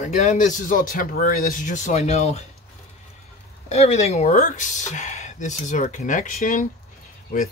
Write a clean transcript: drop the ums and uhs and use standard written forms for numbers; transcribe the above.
Again, this is all temporary. This is just so I know everything works. This is our connection with